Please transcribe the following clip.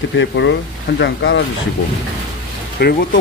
페이퍼를 한 장 깔아주시고, 그리고 또.